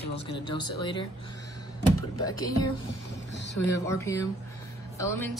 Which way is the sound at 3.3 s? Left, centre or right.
Left.